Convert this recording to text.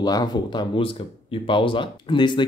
Pular, voltar a música e pausar. Nesse daqui.